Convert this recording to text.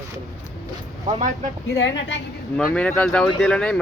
मला माहित नाही. मम्मीने त्याला जाऊ दिलं नाही.